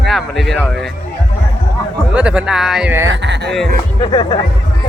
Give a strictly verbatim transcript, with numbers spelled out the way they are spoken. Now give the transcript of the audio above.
งามหมดเลยพี่น้องเอ้ย เออแต่เพิ่นอายแหมเออ